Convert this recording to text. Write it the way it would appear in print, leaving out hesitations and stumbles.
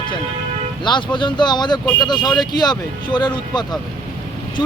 না। লাস্ট পর্যন্ত আমাদের কলকাতা শহরে কী হবে? চোরের উৎপাত হবে।